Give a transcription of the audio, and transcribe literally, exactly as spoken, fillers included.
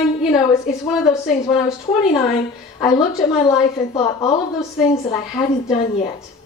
You know, it's, it's one of those things. When I was twenty-nine, I looked at my life and thought all of those things that I hadn't done yet.